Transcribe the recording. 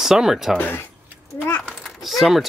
Summertime. Summertime.